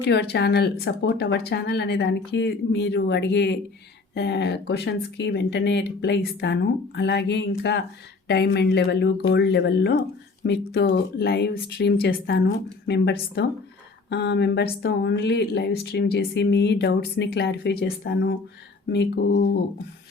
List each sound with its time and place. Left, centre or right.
0.1 s speech: left